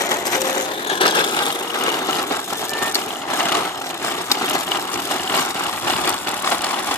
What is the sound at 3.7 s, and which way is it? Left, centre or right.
Vehicle, left.